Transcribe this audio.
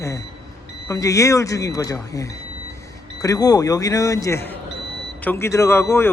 예. 그럼 이제 예열 중인 거죠. 예. 그리고 여기는 이제 전기 들어가고.